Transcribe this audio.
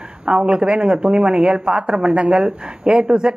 அவங்களுக்கு வேணுங்க துணிமணிகள், பாத்திர பண்டங்கள், A to Z.